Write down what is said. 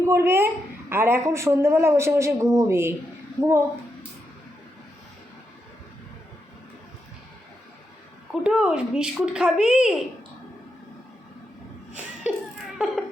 করবে আর এখন সন্ধ্যেবেলা বসে বসে ঘুমোবে। ঘুমো। কুটুস, বিস্কুট খাবি?